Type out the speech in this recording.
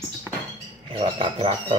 Hay là catarata.